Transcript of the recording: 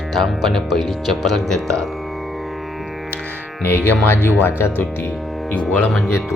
ठामपणे पहिली चपराक देतात. नेगे माझी वाचा तुटी, ही वळ म्हणजे तू.